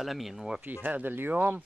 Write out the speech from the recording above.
العالمين. وفي هذا اليوم.